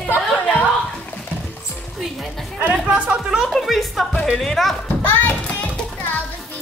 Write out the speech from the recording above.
Stappen, ja. En in plaats van te lopen moet je stappen, Helena. Oh, ik weet het al, de